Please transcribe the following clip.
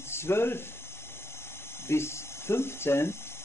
12 bis 15.